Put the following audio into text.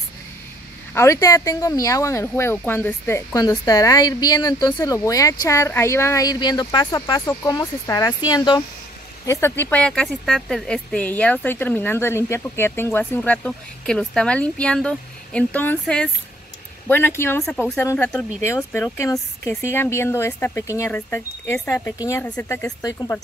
Ahorita ya tengo mi agua en el juego. Cuando estará hirviendo, entonces lo voy a echar. Ahí van a ir viendo paso a paso cómo se estará haciendo. Esta tripa ya casi está, ya lo estoy terminando de limpiar porque ya tengo hace un rato que lo estaba limpiando. Entonces, bueno, aquí vamos a pausar un rato el video. Espero que sigan viendo esta pequeña receta que estoy compartiendo.